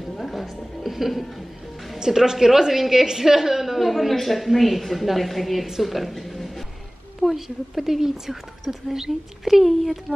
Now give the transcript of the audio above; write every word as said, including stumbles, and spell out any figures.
Класно. Це трошки розовеньке, як воно. Ну, воно ж так миється Да. для кар'єри. Супер. Боже, ви подивіться, хто тут лежить. Привіт.